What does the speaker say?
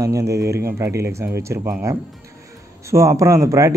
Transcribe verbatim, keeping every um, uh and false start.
அஞ்சாந்தேதி வரைக்கும் practical exam வச்சுருப்பாங்க. ஸோ அப்புறம் அந்த ப்ராக்டிக்கல்.